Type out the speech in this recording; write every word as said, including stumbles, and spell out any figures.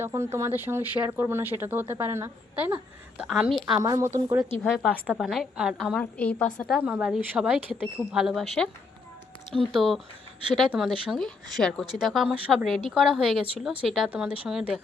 তখন তোমাদের সঙ্গে শেয়ার করবো না, সেটা তো হতে পারে না, তাই না? তো আমি আমার মতন করে কীভাবে পাস্তা বানাই, আর আমার এই পাস্তাটা আমার বাড়ির সবাই খেতে খুব ভালোবাসে, তো সেটাই তোমাদের সঙ্গে শেয়ার করছি। দেখো আমার সব রেডি করা হয়ে গেছিলো, সেটা তোমাদের সঙ্গে দেখা।